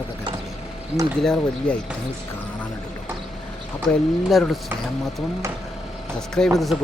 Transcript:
കണ്ടില്ലേ? ഇനി ഇതിലേറെ വലിയ ഐറ്റങ്ങൾ കാണാനുണ്ട് കേട്ടോ. അപ്പോൾ എല്ലാവരോടും സ്നേഹം മാത്രം. സബ്സ്ക്രൈബ് ചെയ്ത്.